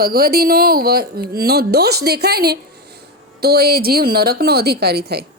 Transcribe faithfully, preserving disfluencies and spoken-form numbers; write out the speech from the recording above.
ભગવદીનો નો દોષ દેખાય ને તો એ જીવ નરકનો અધિકારી થાય.